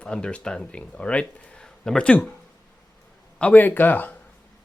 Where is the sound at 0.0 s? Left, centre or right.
Centre.